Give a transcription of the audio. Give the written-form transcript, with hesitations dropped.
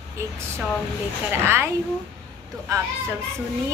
एक सॉन्ग लेकर आई हूँ, तो आप सब सुनिए।